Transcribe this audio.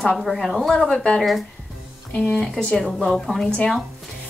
Top of her head a little bit better, and because she has a low ponytail.